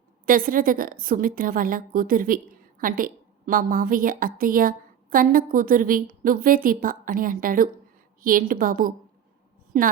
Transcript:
దశరథ సుమిత్ర వాళ్ళ కూతుర్వి, అంటే మా మావయ్య అత్తయ్య కన్న కూతుర్వి నువ్వే దీప అని అంటాడు. ఏంటి బాబు, నా